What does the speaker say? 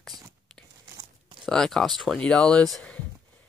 So that cost $20.